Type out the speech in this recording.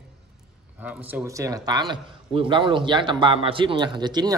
Đó, Mitsubishi là 8 này, nguyên đóng luôn, giá 130 bao ship luôn nha, cho 9 nha.